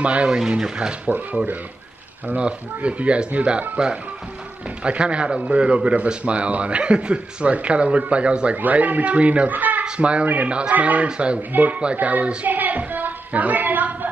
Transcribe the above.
Smiling in your passport photo. I don't know if you guys knew that, but I kind of had a little bit of a smile on it. So I kind of looked like I was like right in between of smiling and not smiling. So I looked like I was, you know.